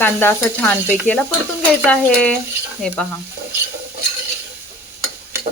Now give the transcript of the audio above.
कांदा असा छानपैकी याला परतून घ्यायचा आहे. हे पहा.